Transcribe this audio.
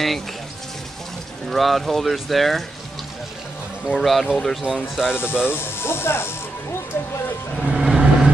Tank and rod holders there. More rod holders along the side of the boat.